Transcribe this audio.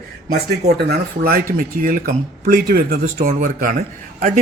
Muslin cotton ആണ്. ഫുള്ളായിട്ട് material complete വരുന്നത് സ്റ്റോൺ വർക്കാണ്.